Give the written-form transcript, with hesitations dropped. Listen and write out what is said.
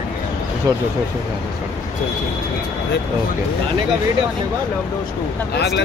छोड़ छोड़ छोड़ छोड़ छोड़। चल चल। ओके। आने का वेट है अपने का लव डोज 2 आग।